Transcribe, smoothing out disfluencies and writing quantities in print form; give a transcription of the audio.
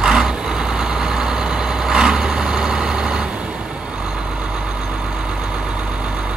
(no speech)